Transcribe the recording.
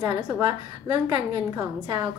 ารย์รู้สึกว่าเรื่องการเงินของชาว